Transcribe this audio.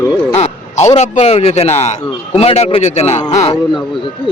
ಅವ್ರ ಅಪ್ಪರ ಜೊತೆನಾ? ಕುಮಾರ್ ಡಾಕ್ಟರ್ ಜೊತೆನಾ? ಅವರು ನಾವು ಒಂದ್ಸತಿ.